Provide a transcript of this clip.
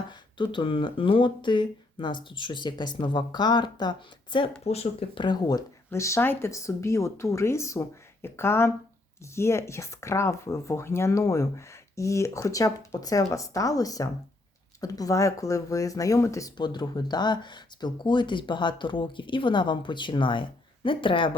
Тут он ноти, у нас тут щось, якась нова карта. Це пошуки пригод. Лишайте в собі оту рису, яка є яскравою, вогняною. І хоча б оце у вас сталося, от буває, коли ви знайомитесь з подругою, да, спілкуєтесь багато років, і вона вам починає. Не треба.